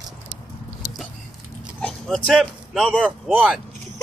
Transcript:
Tip number 1.